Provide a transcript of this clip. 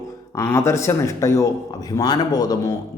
ആദർശനിഷ്ഠയോ അഭിമാനബോധമോ.